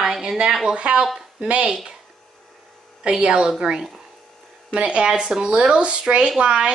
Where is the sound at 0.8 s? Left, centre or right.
Right.